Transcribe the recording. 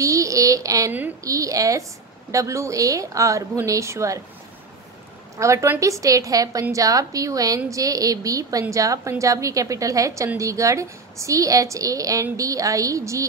BANESWAR, Bhubaneswar. Our 20 state है Punjab, PUNJAB Punjab. Punjab की capital है चंडीगढ़, CHANDIGARH।